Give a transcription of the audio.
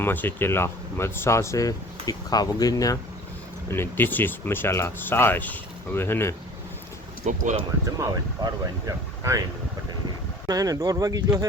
આમાં શેકેલા મરસા છે તીખા વગરના અને this is masala છાશ. હવે હેને બપોરામાં જમાવે પાડવાની છે, કાંઈ ન ઘટે. એને 1:30 વાગી ગયો છે.